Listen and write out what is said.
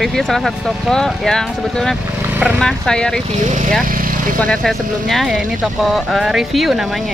Review salah satu toko yang sebetulnya pernah saya review ya di konten saya sebelumnya ya, ini toko review namanya.